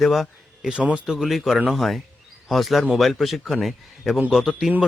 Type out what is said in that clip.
দেওয়া, এই সমস্তগুলি করানো হয় হসলার মোবাইল প্রশিক্ষণে। এবং গত 3 বছর।